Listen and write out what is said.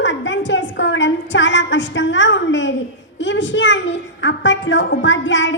అర్థం చేసుకోవడం చాలా కష్టంగా ఉండేది. ఈ విషయాన్ని అప్పట్లో ఉపాధ్యాయుడు.